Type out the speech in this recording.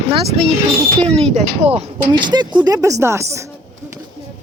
У нас нині продуктивний день. О, помічник куди без нас.